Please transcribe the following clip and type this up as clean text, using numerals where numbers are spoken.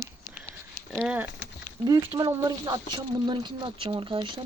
Büyük ihtimal onlarınkini atacağım. Bunlarınkini de atacağım arkadaşlar.